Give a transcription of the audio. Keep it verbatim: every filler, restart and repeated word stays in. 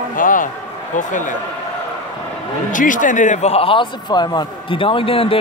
Հա, փոխել են։ Ճիշտ են երև, հազիվ պայման։ Դինամիկներն։